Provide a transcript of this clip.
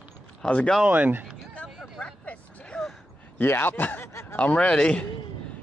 How's it going? Did you come for breakfast too? Yep, I'm ready.